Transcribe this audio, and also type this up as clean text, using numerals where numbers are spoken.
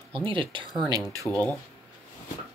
I'll need a turning tool.